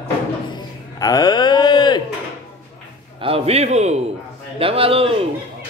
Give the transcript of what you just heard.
Aê! Ao vivo! Dá um alô!